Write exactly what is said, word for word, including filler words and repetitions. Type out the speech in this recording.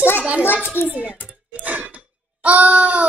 But much easier. Oh.